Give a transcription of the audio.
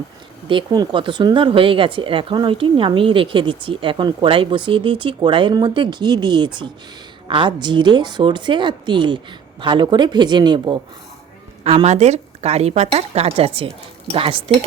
দেখুন কত সুন্দর হয়ে গেছে। এখন ওইটি নামিয়ে রেখে দিচ্ছি। এখন কড়াই বসিয়ে দিয়েছি, কড়াইয়ের মধ্যে ঘি দিয়েছি আর জিরে, সর্ষে আর তিল ভালো করে ভেজে নেব। আমাদের কারি পাতার গাছ আছে, গাছ থেকে।